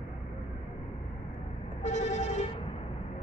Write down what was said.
(no speech)